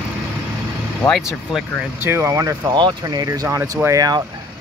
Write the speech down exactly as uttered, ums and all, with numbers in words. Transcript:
Lights are flickering too. I wonder if the alternator's on its way out.